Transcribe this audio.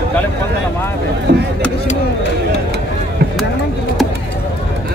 Kalimpong.